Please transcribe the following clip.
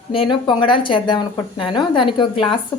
నేను పొంగడాలు చేద్దాం అనుకుంటున్నాను. దానికి ఒక గ్లాసు